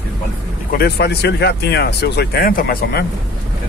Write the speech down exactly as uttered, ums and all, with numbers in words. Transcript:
Ele faleceu. E quando ele faleceu, ele já tinha seus oitenta, mais ou menos?